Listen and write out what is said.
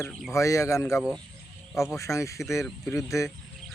ভয়াইয়া গান গাবো অপসংস্কৃতির বিরুদ্ধে।